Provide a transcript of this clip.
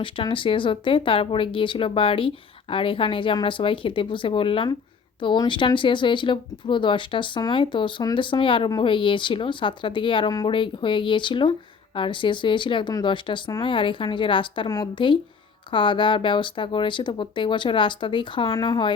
অনুষ্ঠান শেষ হতে তারপরে গিয়েছিল বাড়ি। আর এখানে যে আমরা সবাই খেতে বসে পড়লাম। তো অনুষ্ঠান শেষ হয়েছিল পুরো 10টার সময়। তো সন্ধ্যের সময় আরম্ভ হয়ে গিয়েছিল, 7টার দিকেই আরম্ভ হয়ে গিয়েছিল আর শেষ হয়েছিল একদম 10টার সময়। আর এখানে যে রাস্তার মধ্যেই খাওয়া দাওয়ার ব্যবস্থা করেছে, তো প্রত্যেক বছর রাস্তাতেই খাওয়ানো হয়।